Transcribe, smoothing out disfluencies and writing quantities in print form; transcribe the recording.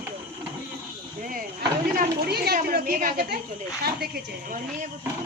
হ্যাঁ, আর ওই জন্য পড়িয়ে যাচ্ছিল কি বাগেতে স্যার দেখেছে। আমার মেয়ে।